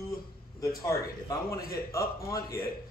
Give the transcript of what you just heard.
The target. If I want to hit up on it,